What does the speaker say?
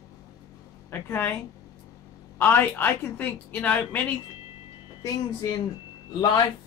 Okay? I can think, you know, many things in life.